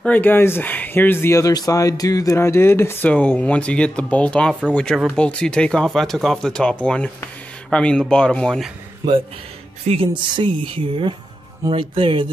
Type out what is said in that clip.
Alright guys, here's the other side too that I did. So once you get the bolt off, or whichever bolts you take off, I took off the top one. I mean the bottom one. But if you can see here, right there,